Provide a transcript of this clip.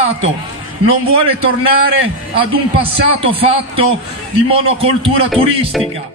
Non vuole tornare ad un passato fatto di monocoltura turistica.